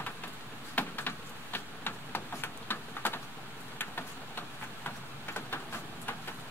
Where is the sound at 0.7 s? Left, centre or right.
Left.